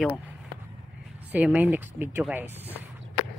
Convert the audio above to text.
See you my next video, guys.